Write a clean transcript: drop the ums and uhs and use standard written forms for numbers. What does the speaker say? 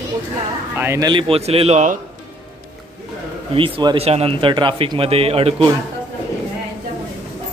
Finally पोचलेलो आहोत 20 वर्षानंतर ट्रॅफिकमध्ये अडकून.